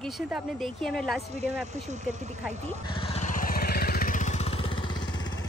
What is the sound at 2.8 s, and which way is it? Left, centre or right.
Vehicle, centre.